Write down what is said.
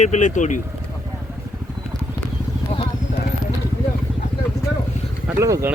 પેલે તોડ્યું. આટલો તો.